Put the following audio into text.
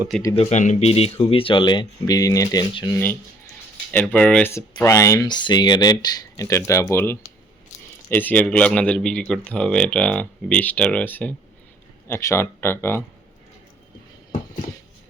প্রতিটি দোকানে বিড়ি খুবই চলে, বিড়ি নিয়ে টেনশন নেই। এরপর রয়েছে প্রাইম সিগারেট, এটা ডাবল। এই সিগারেটগুলো আপনাদের বিক্রি করতে হবে। এটা 20টা রয়েছে, 108 টাকা।